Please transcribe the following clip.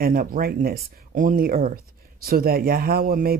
and uprightness on the earth, so that Yahweh may